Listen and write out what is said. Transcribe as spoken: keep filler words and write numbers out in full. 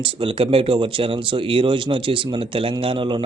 Welcome back to our channel. So ఈ రోజున వచ్చేసి మన తెలంగాణలో.